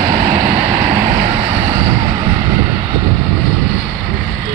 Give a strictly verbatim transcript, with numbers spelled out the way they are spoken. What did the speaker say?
(no speech)